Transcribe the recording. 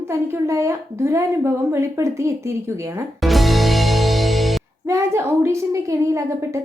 തനിക്കുണ്ടായ ദുരനുഭവം വെളിപ്പെടുത്തി എത്തിയിരിക്കുകയാണ്. വ്യാജ ഓഡീഷന്റെ കെണിയിൽ അകപ്പെട്ട്.